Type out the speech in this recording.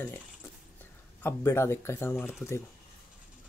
अब बेटा देख कैसा मारते देखो।